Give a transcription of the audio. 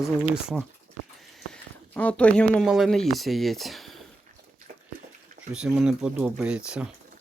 Зависла. А то гівно мале не їсть яєць. Щось йому не подобається.